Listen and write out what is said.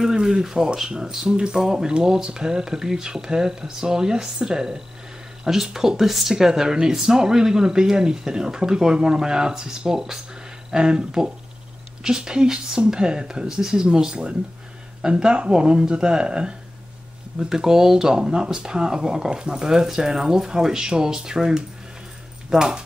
Really, really fortunate. Somebody bought me loads of paper, beautiful paper. So yesterday I just put this together, and it's not really going to be anything. It'll probably go in one of my artist books. But just pieced some papers. This is muslin, and that one under there with the gold on, that was part of what I got for my birthday, and I love how it shows through that.